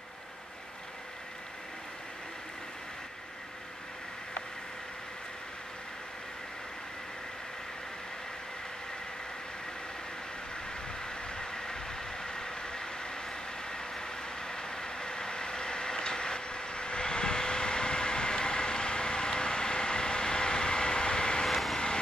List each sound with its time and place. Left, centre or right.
10.5 s vehicle: left
21.5 s vehicle: centre